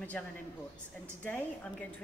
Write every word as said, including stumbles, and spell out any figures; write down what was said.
Magellan Imports, and today I'm going to